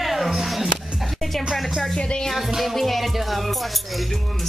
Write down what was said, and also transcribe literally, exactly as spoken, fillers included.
Picture in front of Churchill Downs, and then we had it to uh, fourth Street.